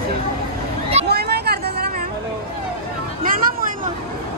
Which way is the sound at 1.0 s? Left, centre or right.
Right.